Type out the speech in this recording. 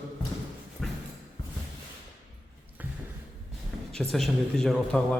Keçək indi digər otaqlara.